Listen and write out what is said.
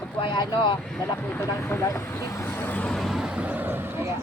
Ito po ay ano, dala po ito ng solar eclipse. Kaya.